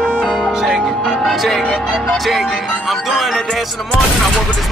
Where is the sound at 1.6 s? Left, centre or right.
Centre.